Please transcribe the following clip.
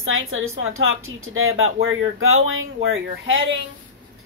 Saints, I just want to talk to you today about where you're going, where you're heading.